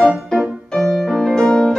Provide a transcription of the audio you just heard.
(no speech)